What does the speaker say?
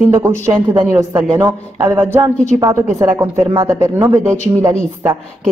Sindaco uscente Danilo Staglianò aveva già anticipato che sarà confermata per 9 decimi la lista, che